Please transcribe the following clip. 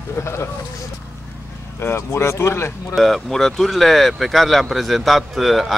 Murăturile pe care le-am prezentat.